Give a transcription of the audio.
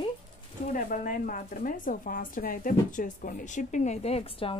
299 మాత్రమే. సో ఫాస్ట్గా అయితే బుక్ చేసుకోండి. షిప్పింగ్ అయితే ఎక్స్ట్రా.